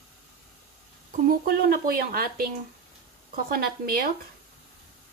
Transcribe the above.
Kumukulo na po yung ating coconut milk.